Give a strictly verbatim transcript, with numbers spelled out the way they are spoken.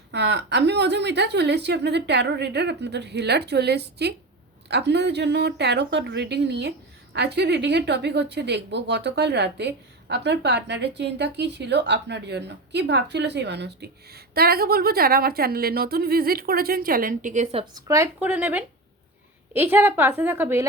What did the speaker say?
আমি মধুমিতা চলে এসেছি, আপনাদের ট্যারো রিডার, আপনাদের হিলার চলে এসেছি আপনাদের জন্য tarot card reading নিয়ে। আজকের রিডিংয়ের টপিক হচ্ছে, দেখব গতকাল রাতে আপনার পার্টনারের চিন্তা কী ছিল আপনার জন্য, কি ভাবছিল সেই মানুষটি। তার আগে বলবো, যারা আমার চ্যানেলে নতুন ভিজিট করেছেন, চ্যানেলটিকে সাবস্ক্রাইব করে নেবেন। এছাড়া পাশে থাকা বেল।